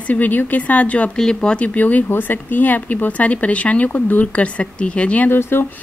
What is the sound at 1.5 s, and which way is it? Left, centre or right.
Speech, left.